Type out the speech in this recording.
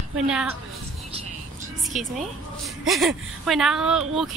We're now, excuse me, we're now walking.